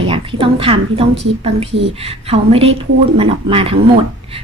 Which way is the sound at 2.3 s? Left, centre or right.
Centre.